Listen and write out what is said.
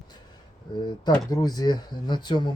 Так, друзі, на цьому.